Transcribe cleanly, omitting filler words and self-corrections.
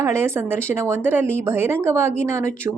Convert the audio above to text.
ಹಳೆಯ ಸಂದರ್ಶನವೊಂದರಲ್ಲಿ ಬಹಿರಂಗವಾಗಿ ನಾನು.